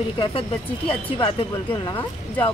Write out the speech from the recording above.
मेरी कैफियत बच्ची की अच्छी बात है बोल के उन लगा जाओ।